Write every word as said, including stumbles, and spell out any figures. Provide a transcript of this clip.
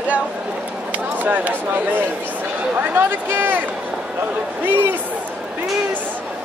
Zo, dat is wel leuk. Nog een keer. Peace. Peace.